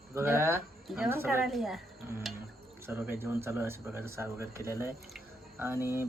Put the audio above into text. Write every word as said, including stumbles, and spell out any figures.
बघा. जेवण करायला या. हम्म, सर्व काही जेवण चालू आहे. अशा प्रकारचं सार वगैरे केलेलं आहे आणि.